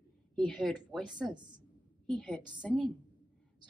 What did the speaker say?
He heard voices. He heard singing. So.